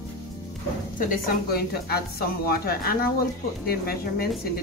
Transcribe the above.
To this I'm going to add some water, and I will put the measurements in the